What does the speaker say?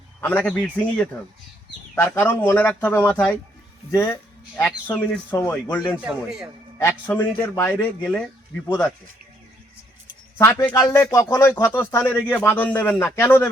আপনাকে বীরসিংই যেতে হবে। তার কারণ মনে রাখতে হবে মাথায় যে 100 মিনিট সময়, গোল্ডেন সময়, 100 মিনিটের বাইরে গেলে বিপদ আছে। সাপে কাটলে কখনোই ক্ষতস্থানে গিয়ে বাঁধন দেবেন না। কেন দেবেন?